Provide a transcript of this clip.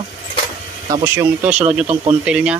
Tapos yung ito, sunod nyo tong kuntil niya.